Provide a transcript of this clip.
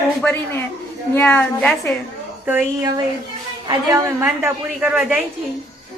હું ભરીને ત્યાં જાશે. તો એ હવે આજે અમે માનતા પૂરી કરવા જાય છીએ.